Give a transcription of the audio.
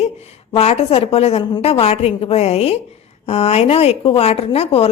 Water సరిపోలేదు అనుకుంటా, water ఇంకిపోయాయి. అయినా ఎక్కువ వాటర్ ఉన్నా కూర.